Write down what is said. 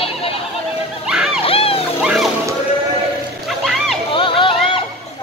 Oo.